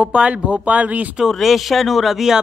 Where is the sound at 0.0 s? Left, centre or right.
Centre.